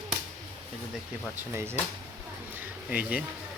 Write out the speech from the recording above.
এই যে দেখতে পাচ্ছেন, এই যে।